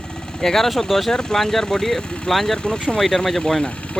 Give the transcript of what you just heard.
1110-এর plunger body, plunger কোনো সময় এটার মাঝে বয় না।